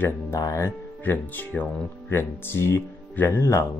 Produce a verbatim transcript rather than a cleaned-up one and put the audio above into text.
忍难、忍穷、忍饥、忍冷。